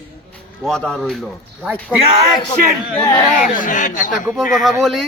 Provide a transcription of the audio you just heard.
ওয়াদা রইল। একটা গোপন কথা বলি।